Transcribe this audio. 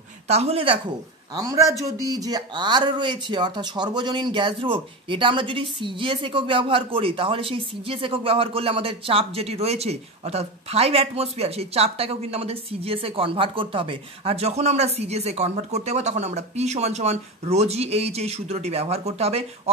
তাহলে দেখো, আমরা যদি যে আর রয়েছে অর্থাৎ সর্বজনীন গ্যাস ধ্রুবক, এটা আমরা যদি সিজিএস একক ব্যবহার করি, তাহলে সেই সিজিএস একক ব্যবহার করলে আমাদের চাপ যেটি রয়েছে অর্থাৎ 5 অ্যাটমসফিয়ার, সেই চাপটাকেও কিন্তু আমাদের সিজিএসে কনভার্ট করতে হবে। আর যখন আমরা সিজিএসে কনভার্ট করতে হবে তখন আমরা পি সমান সমান রোজি এইচ এই সূত্রটি ব্যবহার করতে হবে।